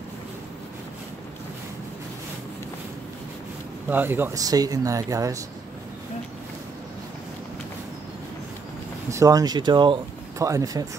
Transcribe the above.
Right, you got a seat in there, guys. As long as you don't put anything.